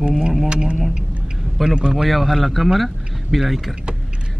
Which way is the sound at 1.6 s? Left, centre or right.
Centre.